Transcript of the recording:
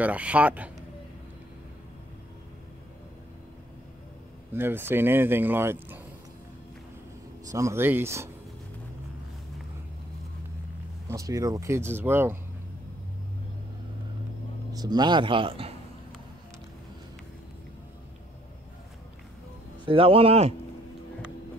Got a hut. Never seen anything like some of these. Must be little kids as well. It's a mad hut. See that one, eh?